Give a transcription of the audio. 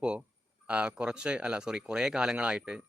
ഇപ്പോൾ കുറച്ച് അല്ല സോറി കുറേ കാലങ്ങളായിട്ട്.